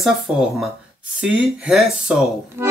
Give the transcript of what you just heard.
Dessa forma, Si, Ré, Sol.